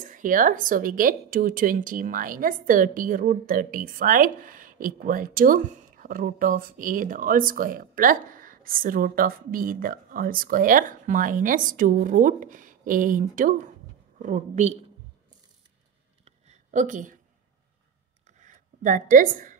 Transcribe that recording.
Here, so we get 220 minus 30 root 35 equal to root of A the whole square plus root of B the whole square minus 2 root A into root B. Okay, that is